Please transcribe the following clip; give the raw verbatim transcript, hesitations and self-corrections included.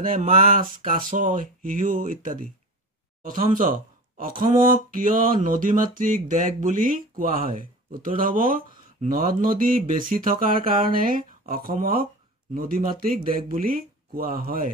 যেনে মাছ, কাছ, শিহু ইত্যাদি। প্ৰথম চ, অসমক কিয় নদীমাতৃক দেশ বুলি কোৱা হয়? উত্তৰটো হ'ব, নদ নদী বেছি থকাৰ কাৰণে অসমক নদীমাতৃক দেশ বুলি কোৱা হয়।